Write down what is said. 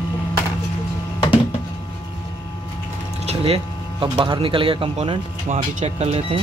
तो चलिए अब बाहर निकल गया कंपोनेंट, वहाँ भी चेक कर लेते हैं।